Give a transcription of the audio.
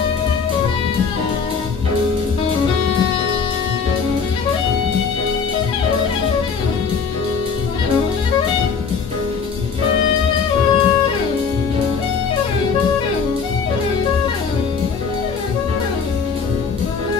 (no speech)